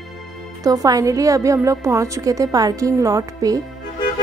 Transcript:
तो फाइनली अभी हम लोग पहुंच चुके थे पार्किंग लॉट पे।